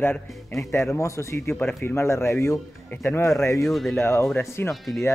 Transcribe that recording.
En este hermoso sitio para filmar la review, esta nueva review de la obra Sin Hostilidad.